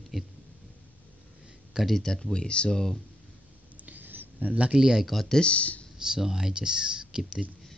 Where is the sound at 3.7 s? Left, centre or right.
Right.